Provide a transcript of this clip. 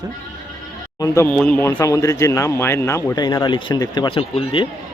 মনসা মন্দিরের যে নাম, মায়ের নাম, ওটা এনারা লিখছেন, দেখতে পাচ্ছেন ফুল দিয়ে।